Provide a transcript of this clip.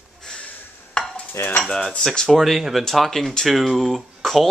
And it's 6:40. I've been talking to Cole.